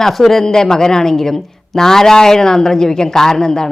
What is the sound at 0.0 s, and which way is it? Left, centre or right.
Speech, centre.